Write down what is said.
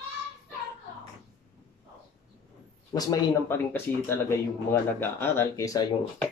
Mas mainam pa rin kasi talaga yung mga nag-aaral kaysa yung